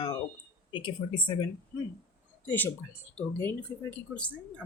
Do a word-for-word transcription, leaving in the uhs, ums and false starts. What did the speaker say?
AK forty seven, হুম, তো এইসব গান। তো Garena free fire কী করছে?